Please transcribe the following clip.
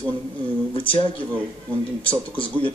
Он вытягивал, он писал только с я.